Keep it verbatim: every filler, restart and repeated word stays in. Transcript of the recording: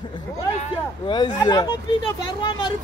Waiziya. Waiziya. Akangopinda bvarwa mari.